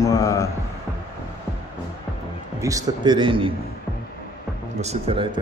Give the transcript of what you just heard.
Uma vista perene você terá.